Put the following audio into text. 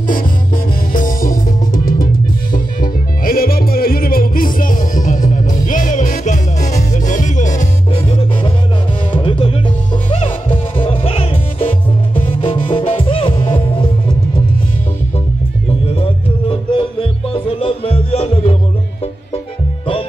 Ahí le va para Yuri Bautista, hasta la Unión Americana, de su amigo, de Yuri Zavala. Saludito, Yuri. Y llega aquí donde le paso las medias negro.